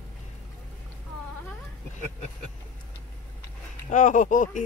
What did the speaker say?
Oh,